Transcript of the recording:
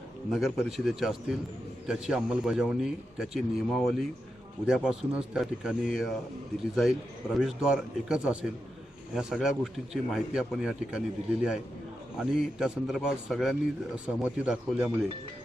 नगर परिषदेच्या असतील, त्याची अंमलबजावणी, त्याची नियमावली उद्यापासूनच त्या ठिकाणी दिली जाईल. प्रवेशद्वार एकच असेल. ह्या सगळ्या गोष्टींची माहिती आपण या ठिकाणी दिलेली आहे आणि त्या संदर्भात सगळ्यांनी सहमती दाखवल्यामुळे.